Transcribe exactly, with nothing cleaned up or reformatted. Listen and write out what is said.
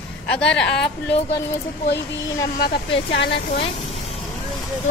अगर आप लोगन में से कोई भी इन अम्मा का पहचानत होए।